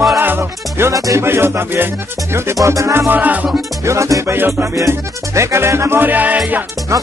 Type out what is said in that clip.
Enamorado de una tipa yo también, y un tipo está enamorado de una tipa yo también. De que le enamore a ella, no.